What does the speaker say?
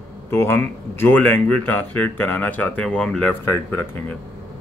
तो हम जो लैंग्वेज ट्रांसलेट कराना चाहते हैं वो हम लेफ़्ट साइड पे रखेंगे।